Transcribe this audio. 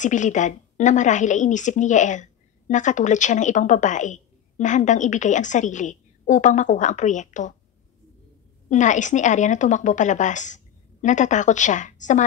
Posibilidad na marahil ay inisip ni Yael na katulad siya ng ibang babae na handang ibigay ang sarili upang makuha ang proyekto. Nais ni Arya na tumakbo palabas. Natatakot siya sa